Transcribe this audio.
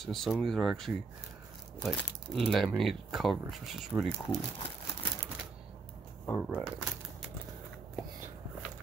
And some of these are actually like laminated covers, which is really cool. Alright.